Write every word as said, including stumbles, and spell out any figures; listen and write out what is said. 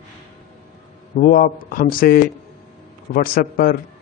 वो आप हमसे व्हाट्सएप पर।